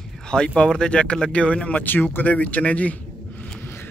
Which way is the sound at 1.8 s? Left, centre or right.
Left.